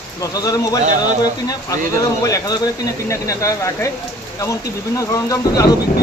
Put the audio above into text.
10,000-এর mobile 1,500 করে কিনে, 5,000-এর mobile 1,000 করে কিনে কিনে কিনে তারা রাখে। এমনকি বিভিন্ন সরঞ্জাম যদি আরও বিক্রি।